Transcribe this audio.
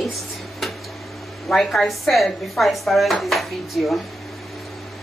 Like I said before I started this video,